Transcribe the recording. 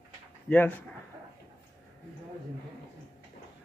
Yes.